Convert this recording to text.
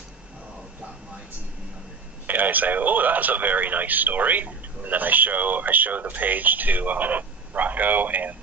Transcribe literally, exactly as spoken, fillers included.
Oh, dot my T V on your I say, "Oh, that's a very nice story," and then I show I show the page to um, Rocco and.